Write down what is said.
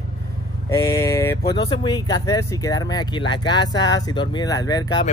Pues no sé muy bien qué hacer, si quedarme aquí en la casa, si dormir en la alberca. Me